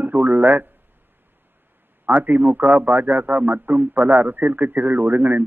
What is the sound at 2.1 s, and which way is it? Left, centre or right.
Speech, right.